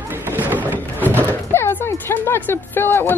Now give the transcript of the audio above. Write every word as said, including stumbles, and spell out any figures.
Yeah, it's only ten bucks to fill up with.